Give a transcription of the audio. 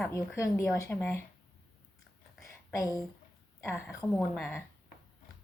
ศัพท์อยู่เครื่องเดียวใช่ไหม ไป หาข้อมูลมา